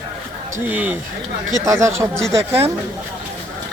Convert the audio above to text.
কি কি তাজা সবজি দেখেন।